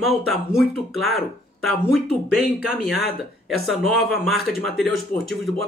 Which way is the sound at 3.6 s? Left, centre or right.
Centre.